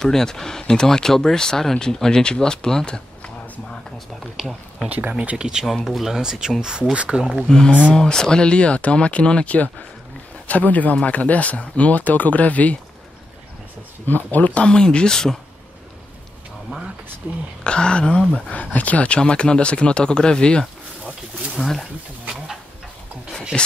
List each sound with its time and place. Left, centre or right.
0.0 s speech: centre
4.4 s speech: centre
4.8 s speech: right
5.9 s speech: centre
6.9 s speech: right
7.4 s speech: centre
14.0 s speech: left
14.7 s speech: centre
17.6 s speech: centre
21.6 s speech: centre
23.5 s speech: centre